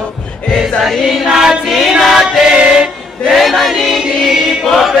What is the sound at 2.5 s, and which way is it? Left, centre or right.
Choir, centre.